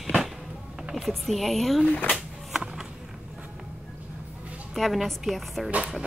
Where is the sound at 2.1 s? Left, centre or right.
Centre.